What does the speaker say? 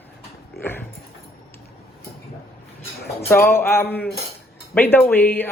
So, by the way,